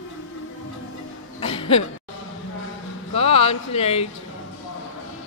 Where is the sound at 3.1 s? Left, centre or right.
Centre.